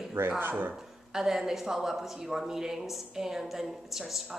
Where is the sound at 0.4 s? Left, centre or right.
Right.